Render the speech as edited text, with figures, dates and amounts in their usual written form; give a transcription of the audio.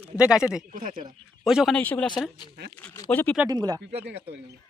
দে গাইতে দে। কোথায় চেরা? ওই যে ওখানে ইসেগুলো আছে না? হ্যাঁ? ওই যে পিঁপড়ার ডিমগুলা। পিঁপড়া দিন কাটতে পারি না।